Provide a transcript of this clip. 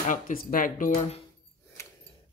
out this back door.